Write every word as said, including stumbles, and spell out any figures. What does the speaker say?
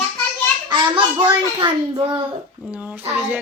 আর আমার বোন কানবো।